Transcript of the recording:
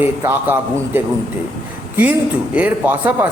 টাকা গুনতে গুনতে। কিন্তু এর পাশাপাশি।